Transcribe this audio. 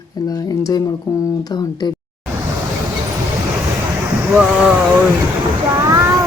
ಎಲ್ಲ ಎಂಜಾಯ್ ಮಾಡ್ಕೊಂತ ಹೊಂಟೇವಿ. ವಾವ್.